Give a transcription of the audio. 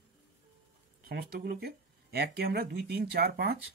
সমস্তগুলোকে 1কে আমরা 2 3 4 5।